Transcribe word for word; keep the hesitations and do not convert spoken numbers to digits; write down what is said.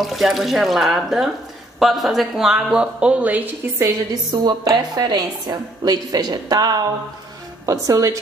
De água gelada. Pode fazer com água ou leite que seja de sua preferência. Leite vegetal, pode ser o leite.